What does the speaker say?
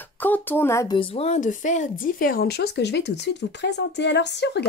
quand on a besoin de faire différentes choses que je vais tout de suite vous présenter. Alors si on regarde